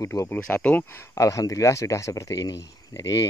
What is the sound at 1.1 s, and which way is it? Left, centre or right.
Speech, left.